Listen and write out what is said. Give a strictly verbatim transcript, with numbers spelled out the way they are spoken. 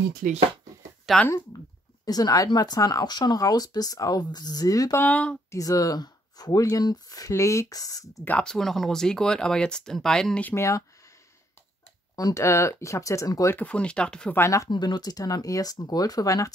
Niedlich. Dann ist in Altmarzahn auch schon raus, bis auf Silber. Diese Folienflakes gab es wohl noch in Roségold, aber jetzt in beiden nicht mehr. Und äh, ich habe es jetzt in Gold gefunden. Ich dachte, für Weihnachten benutze ich dann am ehesten Gold für Weihnachts.